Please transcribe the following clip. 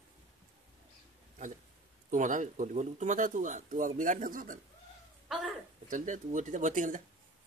अच्छा, तू मत आ, गोली, गोली, तू मत आ, तू बिगाड़ दे। चल दे, तू वो भर्ती कर जा।